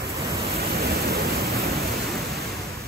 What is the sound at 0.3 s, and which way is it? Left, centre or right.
Pink noise, right.